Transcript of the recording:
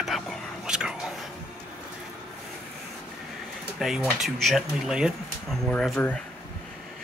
Popcorn, let's go. Now you want to gently lay it on wherever.